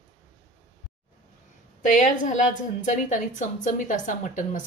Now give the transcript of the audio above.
तयार झाला झणझणीत आणि चमचमीत असा मटण मसाला.